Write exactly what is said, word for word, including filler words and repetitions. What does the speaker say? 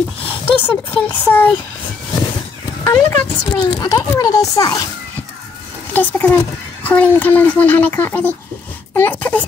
Do something, so I'm gonna grab this ring. I don't know what it is though. Just because I'm holding the camera with one hand, I can't really. And let's put this